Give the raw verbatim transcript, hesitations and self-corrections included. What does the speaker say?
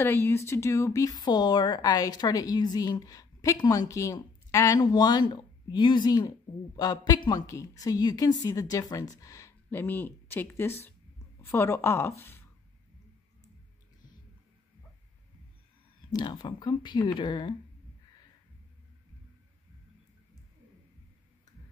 That I used to do before I started using PicMonkey, and one using uh, PicMonkey, so you can see the difference. Let me take this photo off. Now from computer.